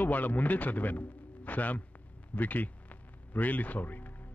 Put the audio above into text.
వాళ్ళ ముందే చదివాను. Sam, Vicky, really sorry.